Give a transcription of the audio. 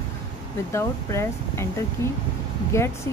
Without press enter key. Getc.